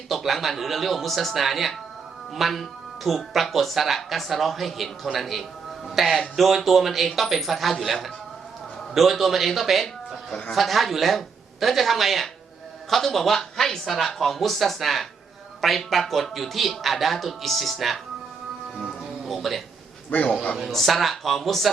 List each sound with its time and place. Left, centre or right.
0.1 s speech: centre
9.0 s speech: centre
18.8 s music: centre
20.1 s a man's voice: left
20.7 s speech: centre